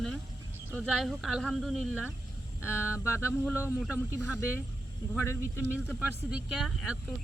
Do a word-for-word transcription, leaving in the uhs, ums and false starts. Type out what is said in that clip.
তো যাই হোক, আলহামদুলিল্লাহ, বাদাম হলো মোটামুটিভাবে ঘরের ভিতরে মিলতে পারছি দেখে এত।